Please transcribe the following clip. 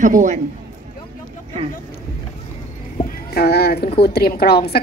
ขบวน ค่ะ ก็คุณครูเตรียมกรองสัก